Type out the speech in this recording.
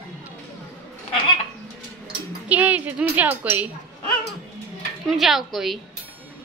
কি হয়েছে? তুমি যাও কই? তুমি যাও কই?